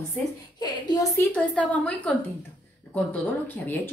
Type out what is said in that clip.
Entonces, Diosito estaba muy contento con todo lo que había hecho.